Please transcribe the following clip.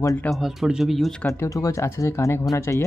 Ultra hotspot जो भी use करते हो तो गाइस अच्छे से कनेक्ट होना चाहिए।